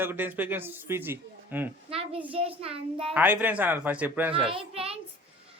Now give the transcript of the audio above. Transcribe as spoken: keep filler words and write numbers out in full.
ఒక ten seconds speech. నాకు wish చేసిన అందరు. హాయ్ ఫ్రెండ్స్ అన్నారు ఫస్ట్ ఎప్పుడైనా సరే. Hi friends.